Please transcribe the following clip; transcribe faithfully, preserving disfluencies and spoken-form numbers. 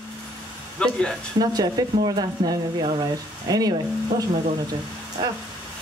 Not yet. Not yet. A bit more of that now, you'll be all right. Anyway, what am I going to do? Ah.